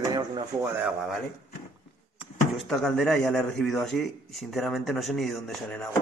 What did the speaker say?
Teníamos una fuga de agua, ¿vale? Yo esta caldera ya la he recibido así y sinceramente no sé ni de dónde sale el agua.